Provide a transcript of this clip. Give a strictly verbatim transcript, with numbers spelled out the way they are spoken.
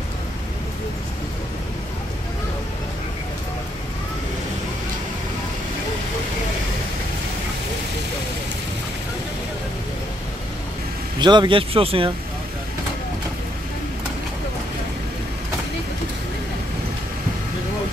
Yücel abi geçmiş olsun ya.